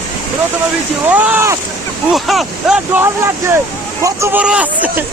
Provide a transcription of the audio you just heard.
প্রথমে বেশি। ও ডর লাগছে, কত বড় আছে।